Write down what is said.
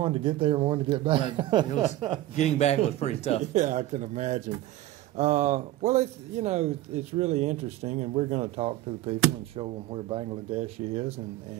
One to get there and one to get back. But getting back was pretty tough. Yeah, I can imagine. Well, it's, you know, it's really interesting, and we're going to talk to the people and show them where Bangladesh is and